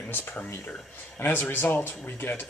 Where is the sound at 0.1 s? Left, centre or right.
Left.